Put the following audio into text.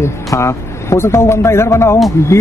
हाँ, हो सकता है वो बंदा इधर बना हो।